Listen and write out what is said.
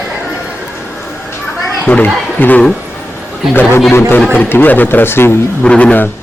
ನೋಡಿ, ಇದು ಗರ್ಭಗುಡಿ ಅಂತ ಏನು ಕರಿತೀವಿ, ಅದೇ ಥರ ಶ್ರೀ ಗುರುವಿನ.